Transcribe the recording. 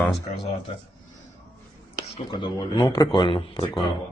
Сказати. Штука доволі Ну, прикольно, прикольно. Цікава.